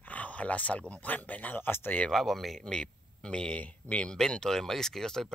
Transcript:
Ah, ojalá salga un buen venado. Hasta llevaba mi invento de maíz que yo estoy.